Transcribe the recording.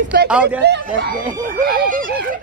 Oh, that's good.